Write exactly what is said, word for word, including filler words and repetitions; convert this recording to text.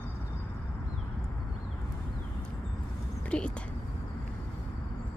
Bryt.